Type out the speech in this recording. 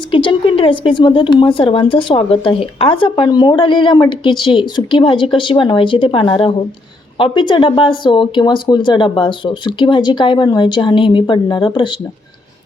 Kitchen queen रेसिपीजमध्ये तुम्हा सर्वांचं स्वागत आहे. आज आपण मोड आलेल्या मटकीची सुकी भाजी कशी बनवायची ते पाहणार आहोत. ऑफिसचा डबा असो किंवा स्कूलचा डबा असो, सुकी भाजी काय बनवायची हा नेहमी पडणारा प्रश्न.